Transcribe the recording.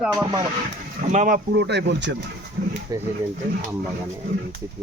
আমার মামা মামা পুরোটাই বলছেন। প্রেসিডেন্টের আম বাগানে এই।